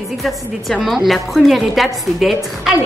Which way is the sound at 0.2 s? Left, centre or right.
Centre.